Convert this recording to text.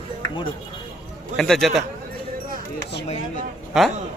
మూడు. ఎంత జత? 98. ఆ?